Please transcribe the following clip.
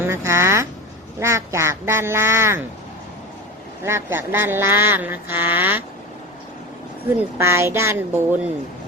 นะคะ ลากจากด้านล่าง ลากจากด้านล่างนะคะ ขึ้นไปด้านบน